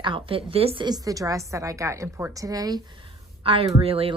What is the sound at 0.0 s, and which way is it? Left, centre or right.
A woman's voice, centre.